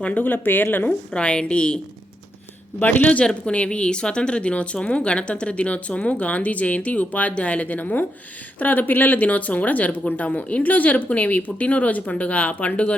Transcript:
పండుగల పేర్లను రాయండి. బడిలో జరుపుకునేవి స్వతంత్ర దినోత్సవము, గణతంత్ర దినోత్సవము, గాంధీ జయంతి, ఉపాధ్యాయుల దినము, తర్వాత పిల్లల దినోత్సవం కూడా జరుపుకుంటాము. ఇంట్లో జరుపుకునేవి పుట్టినరోజు పండుగ, పండుగలు.